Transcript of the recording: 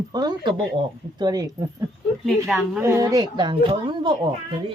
มันก็บ่ออกตัวเลข เลขดังเนาะ เออ แม่เนาะ เลขดังเขามันบ่ออกซะดิ